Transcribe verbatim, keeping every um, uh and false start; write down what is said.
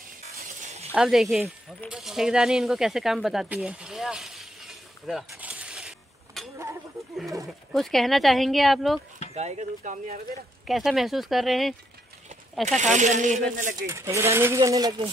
अब देखिए ठेकेदारनी इनको कैसे काम बताती है। कुछ कहना चाहेंगे आप लोग? गाय का दूध काम नहीं आ रहा तेरा? कैसा महसूस कर रहे हैं ऐसा काम करने पर? ठेकेदारनी भी करने लग गई।